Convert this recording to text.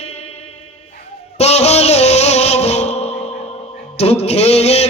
পহলো দুঃখে।